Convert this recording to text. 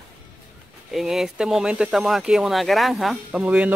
En este momento estamos aquí en una granja. Estamos viendo.